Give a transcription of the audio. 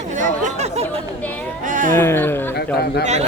จอมยุทธ